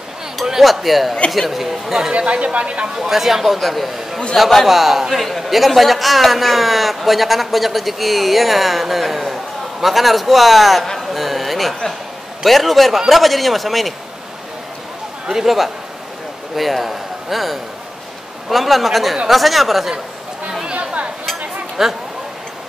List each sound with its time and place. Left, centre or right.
0.6 s a man's voice: centre
2.1 s speech: right
3.0 s speech: centre
4.4 s a man's voice: centre
4.6 s a man's voice: centre
15.4 s a man's voice: centre
21.8 s speech: centre